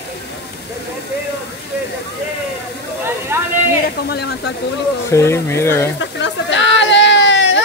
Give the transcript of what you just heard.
Mire cómo levantó al público. Sí, mire. Esta clase de...